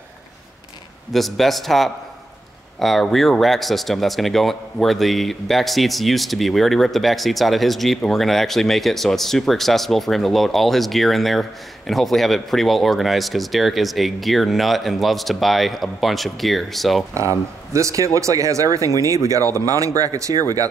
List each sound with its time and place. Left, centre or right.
1.1 s speech: centre
17.1 s speech: right